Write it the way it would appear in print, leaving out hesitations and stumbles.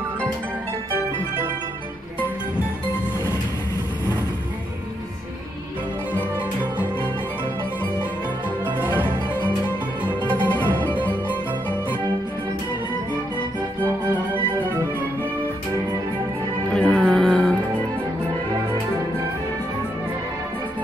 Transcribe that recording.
(no speech)